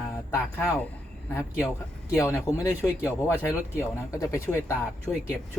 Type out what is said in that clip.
ตากข้าวนะครับ เกี่ยวเนี่ยคงไม่ได้ช่วยเกี่ยวเพราะว่าใช้รถเกี่ยวนะก็จะไปช่วยตากช่วยเก็บ